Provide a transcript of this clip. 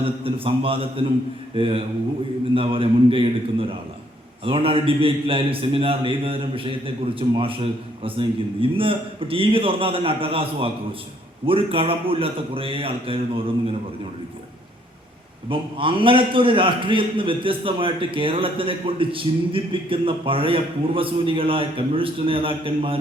സംവാദത്തിനും എന്താ പറയുക, മുൻകൈ എടുക്കുന്ന ഒരാളാണ്. അതുകൊണ്ടാണ് ഡിബേറ്റിലായാലും സെമിനാറിൽ ഏത് തരം വിഷയത്തെക്കുറിച്ചും മാഷ് പ്രസംഗിക്കുന്നത്. ഇന്ന് ഇപ്പോൾ TV തുറന്നാൽ തന്നെ അട്ടഹാസവും ആക്രോശം, ഒരു കഴമ്പുമില്ലാത്ത കുറേ ആൾക്കാർ ഓരോന്നിങ്ങനെ പറഞ്ഞുകൊണ്ടിരിക്കുക. അപ്പം അങ്ങനത്തെ ഒരു രാഷ്ട്രീയത്തിന് വ്യത്യസ്തമായിട്ട് കേരളത്തിനെ കൊണ്ട് ചിന്തിപ്പിക്കുന്ന പഴയ പൂർവ്വസൂരികളായ കമ്മ്യൂണിസ്റ്റ് നേതാക്കന്മാർ.